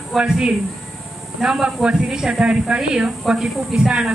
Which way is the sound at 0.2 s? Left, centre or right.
Centre.